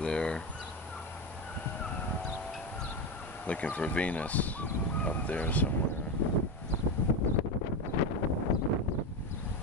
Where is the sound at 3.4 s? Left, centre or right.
Left.